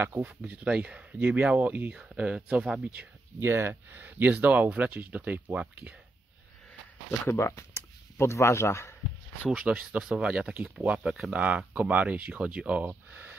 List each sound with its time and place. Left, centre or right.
0.0 s speech: right
3.3 s speech: right
7.2 s speech: left
9.6 s speech: centre
10.5 s speech: right
10.9 s speech: centre
13.1 s a sound: right